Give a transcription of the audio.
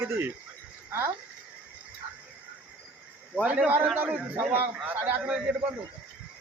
किती? हा, 12:30 चालू होती, 11:15 गेट बंद होतं.